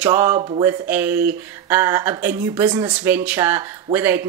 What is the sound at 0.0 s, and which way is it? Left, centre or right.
Speech, centre.